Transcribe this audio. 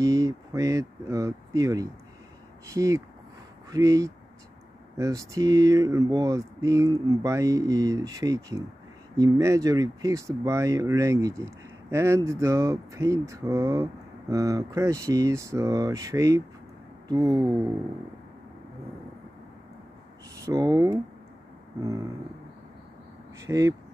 Poet theory. He creates still more thing by shaking, imagery fixed by language, and the painter crashes shape to so shape.